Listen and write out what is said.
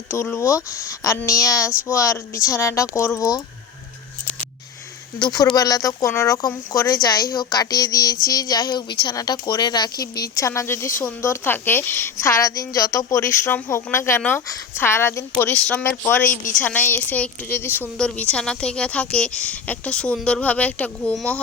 তুলবো আর নিয়ে আসবো আর বিছানাটা করব। দুপুরবেলা তো কোনো রকম করে যাই হোক কাটিয়ে দিয়েছি। যাই হোক বিছানাটা করে রাখি। বিছানা যদি সুন্দর থাকে, সারাদিন যত পরিশ্রম হোক না কেন, সারাদিন পরিশ্রমের পর এই বিছানায় এসে একটু যদি সুন্দর বিছানা থেকে থাকে, একটা সুন্দরভাবে একটা ঘুমও।